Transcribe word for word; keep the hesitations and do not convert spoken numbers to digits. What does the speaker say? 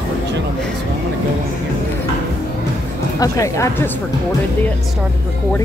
For gentlemen, so I'm gonna go in here. Okay, I've just recorded it, started recording.